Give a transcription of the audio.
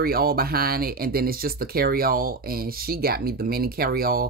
All behind it, and then it's just the carry-all, and she got me the mini carry-all.